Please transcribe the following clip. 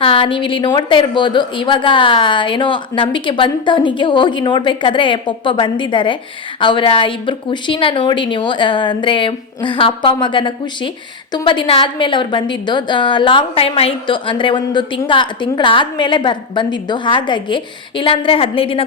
ನೀವಿಲ್ಲಿ ನೋಡ್ತಾ ಇರ್ಬೋದು, ಇವಾಗ ಏನೋ ನಂಬಿಕೆ ಬಂತವನಿಗೆ ಹೋಗಿ ನೋಡಬೇಕಾದ್ರೆ ಪೊಪ್ಪ ಬಂದಿದ್ದಾರೆ. ಅವರ ಇಬ್ಬರು ಖುಷಿನ ನೋಡಿ ನೀವು, ಅಂದರೆ ಅಪ್ಪ ಮಗನ ಖುಷಿ. ತುಂಬ ದಿನ ಆದಮೇಲೆ ಅವ್ರು ಬಂದಿದ್ದು, ಲಾಂಗ್ ಟೈಮ್ ಆಯಿತು, ಅಂದರೆ ಒಂದು ತಿಂಗಳಾದಮೇಲೆ ಬಂದಿದ್ದು. ಹಾಗಾಗಿ ಇಲ್ಲಾಂದರೆ 15 ದಿನ.